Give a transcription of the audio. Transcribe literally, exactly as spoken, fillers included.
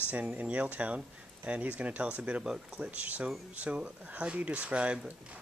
In, in Yaletown, and he's going to tell us a bit about Glitch. So, so how do you describe